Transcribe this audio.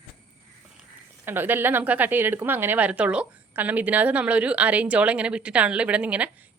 കണ്ടോ, ഇതെല്ലാം നമുക്ക് കട്ട് ചെയ്തെടുക്കുമ്പോൾ അങ്ങനെ വരത്തുള്ളൂ. കാരണം ഇതിനകത്ത് നമ്മളൊരു അര ഇഞ്ചോളം ഇങ്ങനെ വിട്ടിട്ടാണല്ലോ ഇവിടെ നിന്ന് ഇങ്ങനെ.